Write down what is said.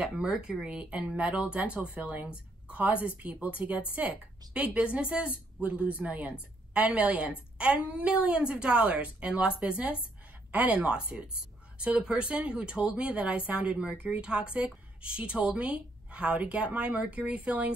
That mercury and metal dental fillings causes people to get sick. Big businesses would lose millions and millions and millions of dollars in lost business and in lawsuits. So the person who told me that I sounded mercury toxic, she told me how to get my mercury fillings.